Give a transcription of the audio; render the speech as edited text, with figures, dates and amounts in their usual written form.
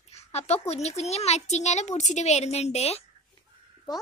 അപ്പോൾ കുഞ്ഞു കുഞ്ഞു മച്ചിങ്ങല പിടിച്ചിട്ട് വരുന്നുണ്ട്. അപ്പോൾ.